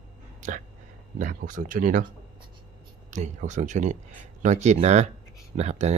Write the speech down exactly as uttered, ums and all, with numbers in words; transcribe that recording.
นะครับหกสิบชุดนี้เนาะ นี่หกสิบชุดนี้น้อยกิจนะนะครับแต่